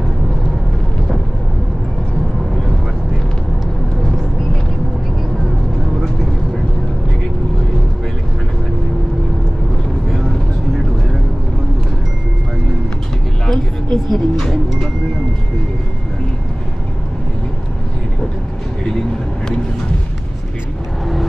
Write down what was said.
Grocery लेके घूमेंगे कहाँ? वो रख देंगे फ्रेंड। लेके क्यों गए? पहले खाना खाते हैं। लेट हो जाएगा तो बंद हो जाएगा, फिर फायदा नहीं। ठीक है, ला के रख। This is Hillingdon. वो रख देगा उसके। हेडिंगटन। हेडिंगटन।